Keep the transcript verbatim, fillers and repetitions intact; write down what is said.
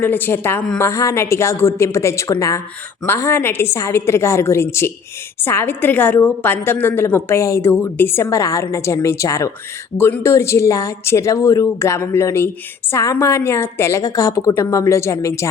చేత మహానటిగా గుర్తింపు తెచ్చుకున్న మహానటి సావిత్రి గారి గురించి. సావిత్రి గారు పంతొమ్మిది వందల ముప్పై ఐదు డిసెంబర్ ఆరున జన్మించారు. గుంటూరు జిల్లా చిర్రవూరు గ్రామంలోని సామాన్య తెలగ కాపు కుటుంబంలో జన్మించారు.